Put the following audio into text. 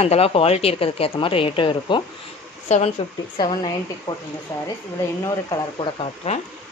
அந்தளவு குவாலிட்டி இருக்கிறதுக்கு ஏற்ற மாதிரி ரேட்டும் இருக்கும். 750, 790 போட்டிருந்த சாரீஸ். இதில் இன்னொரு கலர் கூட காட்டுறேன்.